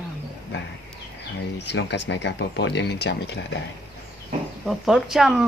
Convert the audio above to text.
បាទហើយឆ្លងកាត់សម័យកាលប៉ុលពតយើងមានចាំអីខ្លះដែរ? ប៉ុលពតចាំ។